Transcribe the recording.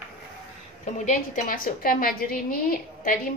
Kemudian kita masukkan margarin ni tadi.